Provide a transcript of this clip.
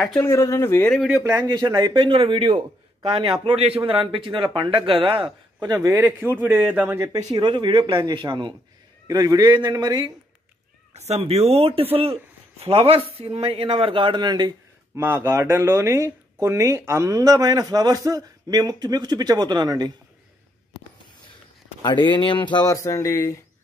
యాక్చువల్గా ఈరోజు నేను వేరే వీడియో ప్లాన్ చేశాను, అయిపోయింది కూడా వీడియో. కానీ అప్లోడ్ చేసే ముందు అనిపించింది వాళ్ళ పండగ కదా, కొంచెం వేరే క్యూట్ వీడియో చేద్దామని చెప్పేసి ఈరోజు వీడియో ప్లాన్ చేశాను. ఈరోజు వీడియో ఏంటండి మరి, some beautiful flowers in our garden అండి. మా గార్డెన్లోని కొన్ని అందమైన ఫ్లవర్స్ మేము మీకు చూపించబోతున్నానండి. అడేనియం ఫ్లవర్స్ అండి.